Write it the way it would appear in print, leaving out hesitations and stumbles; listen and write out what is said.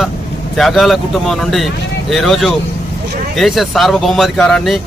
త్యాగాల కుటుంబం నుండి ఈరోజు దేశ సార్వభౌమాధికారాన్ని,